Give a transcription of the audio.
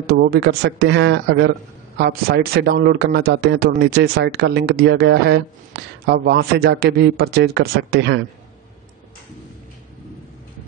तो वो भी कर सकते हैं। अगर आप साइट से डाउनलोड करना चाहते हैं तो नीचे साइट का लिंक दिया गया है, आप वहां से जाके भी परचेज कर सकते हैं।